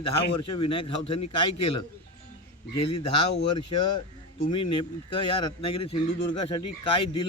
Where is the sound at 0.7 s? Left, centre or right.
Left.